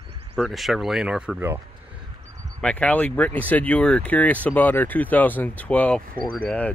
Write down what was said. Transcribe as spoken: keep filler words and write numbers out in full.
Burtness Chevrolet in Orfordville. My colleague Brittany said you were curious about our two thousand twelve Ford Edge.